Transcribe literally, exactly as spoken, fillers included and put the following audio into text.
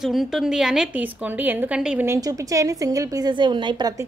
ఉంటుంది అనే తీసుకోండి. ఎందుకంటే ఇవి నేను చూపించే సింగిల్ పీసెసే ఉన్నాయి. ప్రతి.